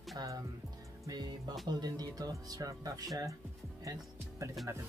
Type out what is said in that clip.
May buckle din dito, strap back siya, and palitan natin.